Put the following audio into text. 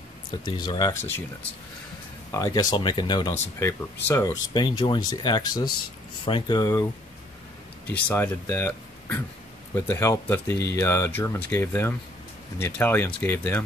that these are Axis units. I guess I'll make a note on some paper. So, Spain joins the Axis. Franco decided that with the help that the Germans gave them and the Italians gave them,